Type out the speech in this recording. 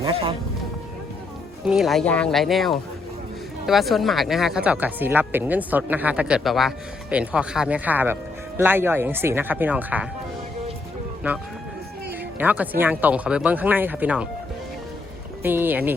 นะคะ มีหลายอย่างหลายแนว แต่ว่าส่วนมากนะคะ เขาเจ้าก็สิรับเป็นเงินสดนะคะ ถ้าเกิดแบบว่าเป็นพ่อค้าแม่ค้าแบบรายย่อยอย่างซี้นะคะ พี่น้องค่ะ เนาะ เดี๋ยวเราก็สิย่างตรงเข้าไปเบิ่งข้างในค่ะพี่น้อง นี่อันนี้